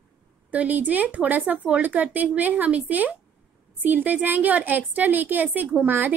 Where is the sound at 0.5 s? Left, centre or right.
Right.